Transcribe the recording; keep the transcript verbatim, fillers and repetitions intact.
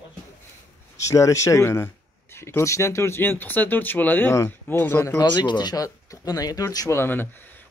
Tishlari eshak mana. Ikki tishdan to'rt, endi tug'sa to'rt tish bo'ladi-yu. Bo'ldi mana. Hozir ikki tish, tuqqandan keyin to'rt tish bo'ladi mana.